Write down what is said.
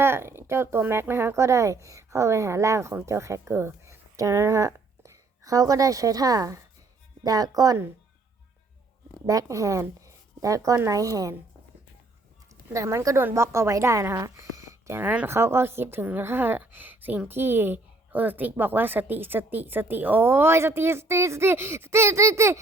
เจ้าตัวแม็กนะฮะก็ได้เข้าไปหาร่างของเจ้าแคคเกอร์ จากนั้นนะฮะ เขาก็ได้ใช้ท่า Dragon Backhand Dragon Knight Hand แต่มันก็โดนบล็อกเอาไว้ได้นะฮะ จากนั้นเขาก็คิดถึงถ้าสิ่งที่โฮสติกบอกว่าสติสติสติโอ้ยสติสติสติสติสติสติ